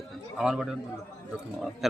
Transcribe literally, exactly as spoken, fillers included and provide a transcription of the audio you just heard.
আমার বাড়ি দক্ষিণ।